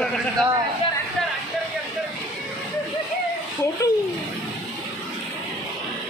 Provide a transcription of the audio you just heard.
Photo.